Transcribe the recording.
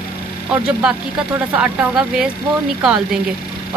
और जो बाकी का थोड़ा सा आटा होगा वेस्ट वो निकाल देंगे।